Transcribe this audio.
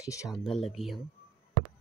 शानदार लगी है।